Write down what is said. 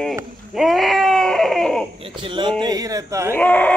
ये चिल्लाते ही रहता है।